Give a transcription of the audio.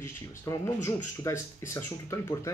Preditivas. Então vamos juntos estudar esse assunto tão importante.